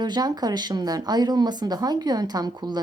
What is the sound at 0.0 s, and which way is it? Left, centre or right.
Speech, right.